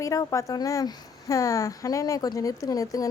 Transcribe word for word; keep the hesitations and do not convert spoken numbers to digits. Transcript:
வீராவை பார்த்தோன்னே, அண்ணே கொஞ்சம் நிறுத்துங்க நிறுத்துங்கன்னு.